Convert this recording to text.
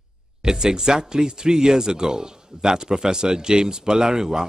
It's exactly 3 years ago that Professor James Bolarinwa